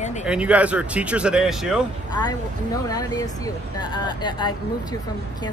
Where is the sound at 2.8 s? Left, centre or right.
Centre.